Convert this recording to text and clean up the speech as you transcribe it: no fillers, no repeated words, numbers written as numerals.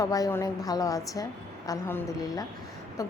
সবাই অনেক ভালো আছে, আলহামদুলিল্লাহ। তো।